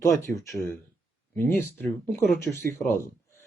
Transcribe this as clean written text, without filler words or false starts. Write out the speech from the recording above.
Депутатів чи міністрів, ну, коротше, всіх разом.